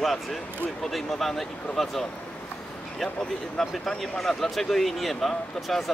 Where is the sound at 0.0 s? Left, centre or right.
Centre.